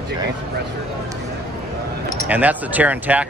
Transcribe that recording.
Okay. And that's the Tarantac.